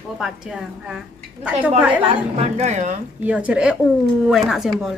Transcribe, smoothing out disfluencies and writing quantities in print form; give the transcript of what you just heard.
Oh, Padang. Nah, tak coba Panda ya. Iya, jereke enak sempole.